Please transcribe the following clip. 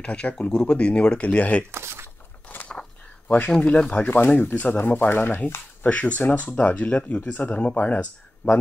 विद्यापीठाच्या कुलगुरुपदी निवड केली आहे. वाशिम जिल्ह्यात भाजपानं युतीचा धर्म पाळला नाही तर शिवसेना सुद्धा जिल्ह्यात युतीचा धर्म पाळण्यास.